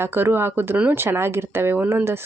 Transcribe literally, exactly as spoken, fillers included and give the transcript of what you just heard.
ಕರು ಹಾಕಿದ್ರೂ ಚೆನ್ನಾಗಿರ್ತವೆ. ಒಂದೊಂದು.